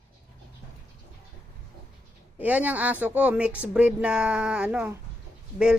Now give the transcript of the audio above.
Yan yung aso ko, mixed breed na ano,